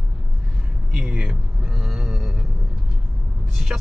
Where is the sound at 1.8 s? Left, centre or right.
Centre.